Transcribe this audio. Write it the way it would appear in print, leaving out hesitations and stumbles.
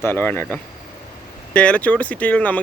സ്ഥലമാണ് കേട്ടോ. ചേലച്ചോട് സിറ്റിയിൽ നമുക്ക്.